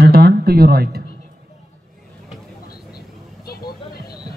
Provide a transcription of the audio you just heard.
Return to your right.